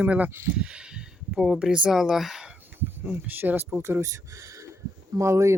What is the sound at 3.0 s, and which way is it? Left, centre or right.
Speech, right.